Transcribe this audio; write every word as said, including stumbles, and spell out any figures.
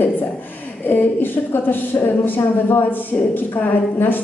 I szybko też musiałam wywołać kilkanaście